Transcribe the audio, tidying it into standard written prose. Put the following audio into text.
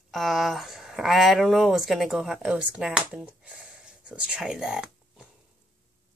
I don't know what's gonna happen. So let's try that.